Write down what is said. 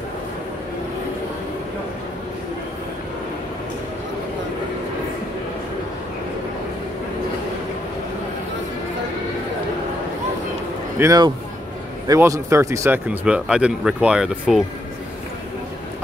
You know, it wasn't 30 seconds, but I didn't require the full.